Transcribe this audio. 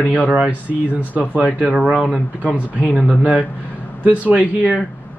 Any other ICs and stuff like that around, and it becomes a pain in the neck. This way here,